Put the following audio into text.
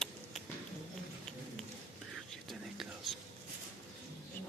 Büyük yetenek lazım.